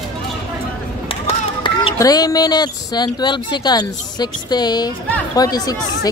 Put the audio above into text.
3 minutes and 12 seconds. 60, 46.